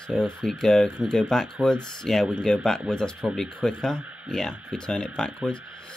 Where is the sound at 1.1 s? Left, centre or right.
Centre.